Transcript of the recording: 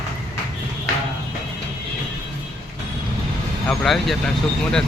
આપણે આવી ગયા હતા શુભ મુહૂર્ત.